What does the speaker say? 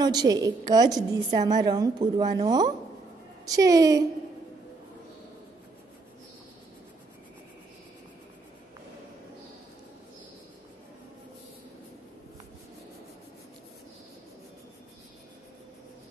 છે. એક જ દિશામાં રંગ પૂરવાનો છે.